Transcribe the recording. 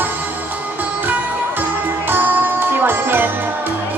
希望今天。